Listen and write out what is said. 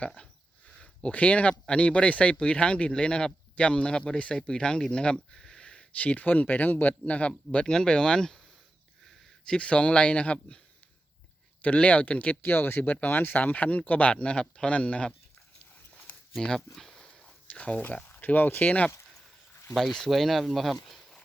โอเคนะครับ อันนี้บ่ได้ใส่ปุ๋ยทางดินเลยนะครับย้ำนะครับบ่ได้ใส่ปุ๋ยทางดินนะครับ ฉีดพ่นไปทั้งเบิดนะครับ เบิดเงินไปประมาณ12ไร่นะครับ จนแล้วจนเก็บเกี่ยวก็สิเบิดประมาณ3,000กว่าบาทนะครับ เท่านั้นนะครับ นี่ครับ เขาก็ถือว่าโอเคนะครับ ใบสวยนะครับเห็นบ่ครับ